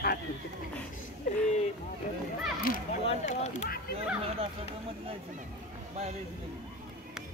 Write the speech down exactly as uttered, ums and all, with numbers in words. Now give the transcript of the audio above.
मध्ये जायचं नाही, बाहेर यायचं.